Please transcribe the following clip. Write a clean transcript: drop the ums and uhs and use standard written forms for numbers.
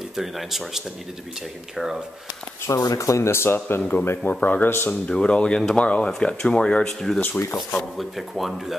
39 source that needed to be taken care of. So now we're going to clean this up and go make more progress and do it all again tomorrow. I've got two more yards to do this week. I'll probably pick one, do that.